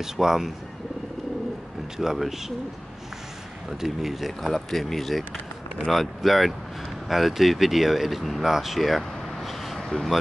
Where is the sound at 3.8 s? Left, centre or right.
Centre.